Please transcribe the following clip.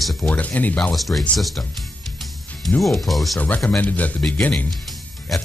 Support of any balustrade system. Newel posts are recommended at the beginning, at